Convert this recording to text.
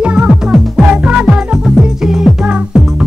Wesala loko swi jika.